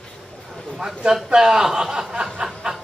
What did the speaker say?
止まっちゃったよ。